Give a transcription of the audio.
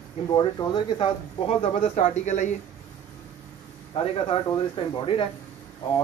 Embroidered trouser के साथ। बहुत ज़बरदस्त आर्टिकल है ये, सारे का सारा ट्राउज़र इसका एम्ब्रॉयडर्ड है। और।